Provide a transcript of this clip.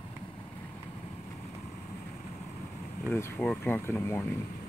It is 4 o'clock in the morning.